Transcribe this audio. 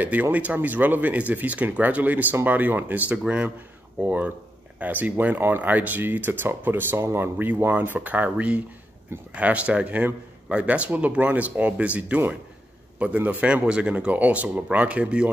The only time he's relevant is if he's congratulating somebody on Instagram, or as he went on IG to put a song on Rewind for Kyrie and hashtag him. Like, that's what LeBron is all busy doing. But then the fanboys are going to go, oh, so LeBron can't be on